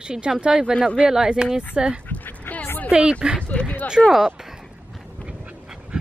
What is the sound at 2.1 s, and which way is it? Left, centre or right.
Dog, left.